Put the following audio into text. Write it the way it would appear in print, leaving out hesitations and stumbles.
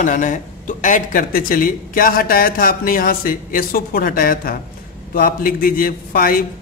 बनाना है तो ऐड करते चलिए। क्या हटाया था आपने यहाँ से? SO4 हटाया था, तो आप लिख दीजिए 5।